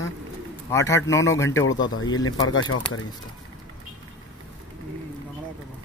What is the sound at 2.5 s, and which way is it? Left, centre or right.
Speech, left.